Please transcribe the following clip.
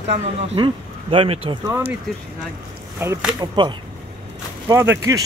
Tamo nosi. Daj mi to. To mi tiši, ajde. Ajde, opa. Pada kiša.